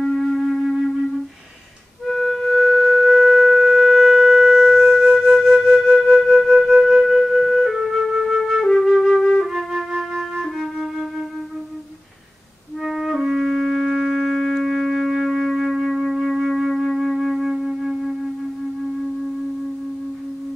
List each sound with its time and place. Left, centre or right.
0.0 s music: centre
2.0 s music: centre
5.0 s flute: centre
9.4 s flute: centre
12.8 s music: centre